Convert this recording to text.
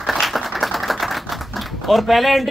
और पहले एंट्री।